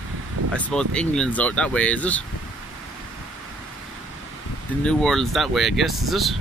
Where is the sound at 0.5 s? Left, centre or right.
Centre.